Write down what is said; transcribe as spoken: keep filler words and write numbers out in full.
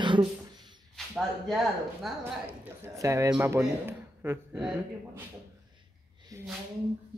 Va ya adornada y ya se va a Se va a ver más bonito. Se va a ver bien bonito.